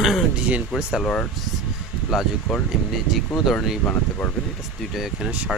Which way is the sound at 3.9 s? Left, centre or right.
Left.